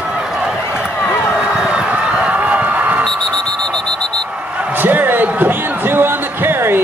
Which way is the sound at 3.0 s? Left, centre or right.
Centre.